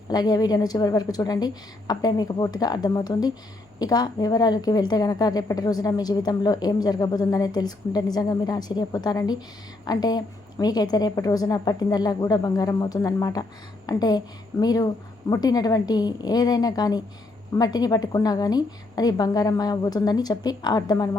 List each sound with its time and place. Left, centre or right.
0.1 s a woman's voice: centre